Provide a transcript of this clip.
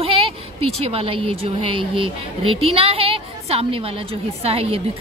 है, पीछे वाला ये जो है ये रेटिना है, सामने वाला जो हिस्सा है ये दिख।